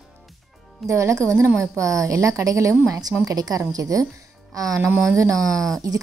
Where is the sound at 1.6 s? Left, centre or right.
Right.